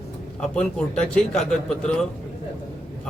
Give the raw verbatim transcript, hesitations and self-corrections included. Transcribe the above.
आपण कोर्टाचेही कागदपत्र.